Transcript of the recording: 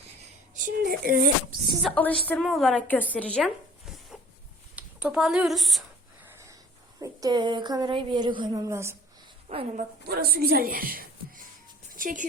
Şimdi size alıştırma olarak göstereceğim. Topu alıyoruz. Bekle, kamerayı bir yere koymam lazım. Aynen, bak burası güzel yer. Çekiyor.